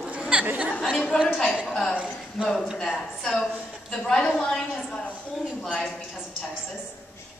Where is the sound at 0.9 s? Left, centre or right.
Centre.